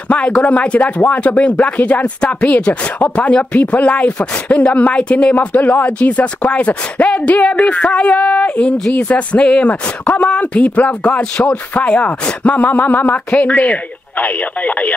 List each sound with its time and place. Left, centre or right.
0.1 s speech: left